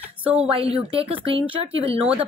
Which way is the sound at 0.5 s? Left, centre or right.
Right.